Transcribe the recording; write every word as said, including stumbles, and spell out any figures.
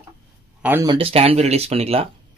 On பண்ணிட்டு stand by release பண்ணிக்கலாம்.